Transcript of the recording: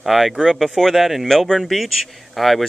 I grew up before that in Melbourne Beach. I was